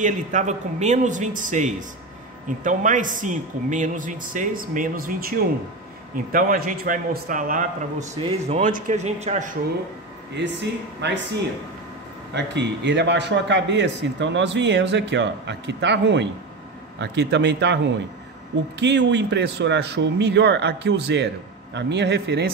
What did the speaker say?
Ele estava com menos 26. Então, mais 5, menos 26, menos 21. Então, a gente vai mostrar lá para vocês onde que a gente achou esse mais 5. Aqui, ele abaixou a cabeça, então nós viemos aqui, ó. Aqui tá ruim. Aqui também tá ruim. O que o impressor achou melhor, aqui o zero. A minha referência.